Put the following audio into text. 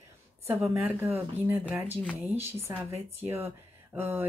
Să vă meargă bine, dragii mei, și să aveți